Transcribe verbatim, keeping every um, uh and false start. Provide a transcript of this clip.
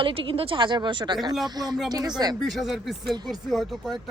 Quality কিন্তু হচ্ছে হাজার বারোশো টাকা। এগুলো আপু আমরা মনে ঠিক আছে। করেন বিশ হাজার পিস সেল করছি, হয়তো কয়েকটা।